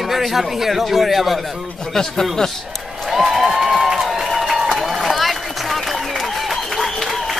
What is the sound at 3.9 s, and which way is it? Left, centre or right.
Crowd, centre.